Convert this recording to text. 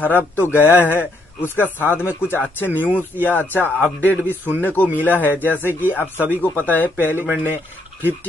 खराब तो गया है, उसका साथ में कुछ अच्छे न्यूज या अच्छा अपडेट भी सुनने को मिला है। जैसे कि आप सभी को पता है, पहले मैंने 50